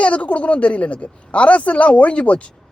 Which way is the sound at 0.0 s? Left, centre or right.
Left.